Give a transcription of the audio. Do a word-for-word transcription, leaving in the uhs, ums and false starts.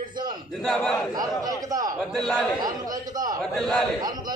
జిందాబాద్. కార్మిక ఐక్యత వర్ధిల్లాలి. కార్మిక ఐక్యత వర్ధిల్లాలి. కార్మిక.